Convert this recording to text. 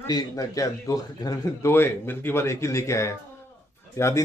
ना क्या दो घर में दो है, मिल्की बार एक ही लेके आया, याद ही।